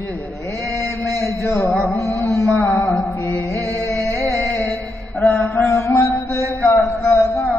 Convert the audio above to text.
में जो अम्मा के रहमत का।